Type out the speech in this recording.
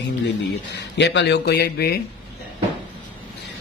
Hinliliit. Yay, palihog ko, yay, be.